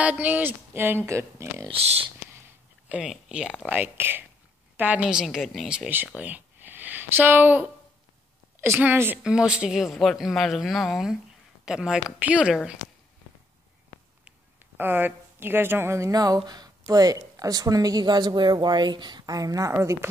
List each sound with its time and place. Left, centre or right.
0.0 s speech: centre; by 1.7 s right
3.1 s speech: centre
3.6 s a woman's voice: right
5.0 s speech: centre
6.1 s a sound: right
8.5 s speech: right
9.2 s speech: centre
14.2 s a sound: right
16.1 s a woman's voice: right
19.7 s speech: right